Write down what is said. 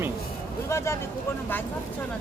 물가자미 그거는 13,000원.